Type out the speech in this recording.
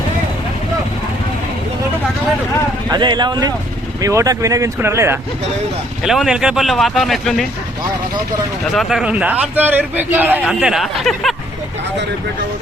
అదే ఎలా ఉంది? మీ ఓటాకు వినియోగించుకున్నారా లేదా? ఎలా ఉంది ఎలకలపల్లిలో వాతావరణం ఎట్లుంది? రసవత్తరంగా ఉందా? అంతేనా?